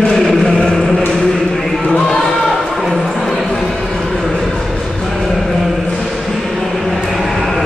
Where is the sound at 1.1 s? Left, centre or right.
Centre.